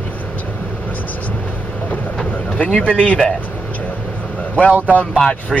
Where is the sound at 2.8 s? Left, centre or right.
Left.